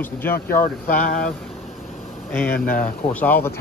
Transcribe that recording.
The junkyard at 5, and of course all the